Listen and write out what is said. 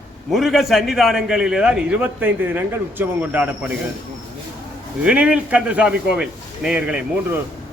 முருக சன்னிதானங்களிலே தான் 25 தினங்கள் உற்சவம் கொண்டாடப்படுகிறது. இணுவில் கந்தசாமி கோவில் நேயர்களே, 3